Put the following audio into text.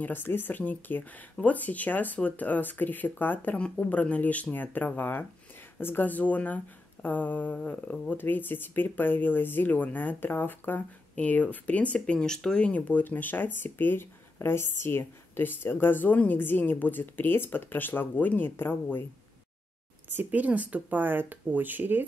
Не росли сорняки. Вот сейчас вот скарификатором убрана лишняя трава с газона. Вот видите, теперь появилась зеленая травка. И, в принципе, ничто ей не будет мешать теперь расти. То есть газон нигде не будет преть под прошлогодней травой. Теперь наступает очередь.